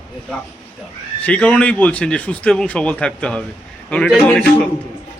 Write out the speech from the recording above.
Draft দিতে হবে। সেই কারণেই বলছেন যে সুস্থ এবং সবল থাকতে হবে, কারণ এটা তো অনেক শক্ত।